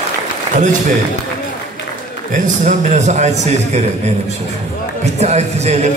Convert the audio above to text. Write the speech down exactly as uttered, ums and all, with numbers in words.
Qilich bey, men siz ham bir narsa aytsangiz kerak menimcha. Bitta aytsangiz.